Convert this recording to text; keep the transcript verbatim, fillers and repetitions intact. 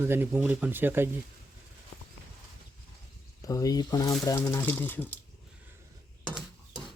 મજાની ભૂંગળી પણ શેકાઈ ગઈ. તો હવે એ પણ આપણે આમાં નાખી દઈશું.